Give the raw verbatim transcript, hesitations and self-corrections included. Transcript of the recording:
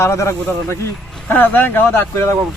আলাদা রাখবো তারা নাকি? হ্যাঁ, দেন গাওয়া দাগ করে রাখবো।